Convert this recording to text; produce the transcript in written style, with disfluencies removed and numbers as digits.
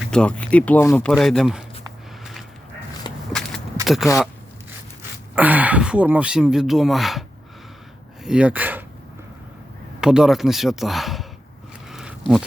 Так, і плавно перейдемо. Така форма всім відома, як подарок на свята. От.